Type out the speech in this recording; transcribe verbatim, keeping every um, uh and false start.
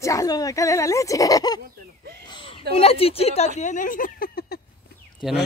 Chalo, sacale la leche. Una chichita tiene, mira. Tiene.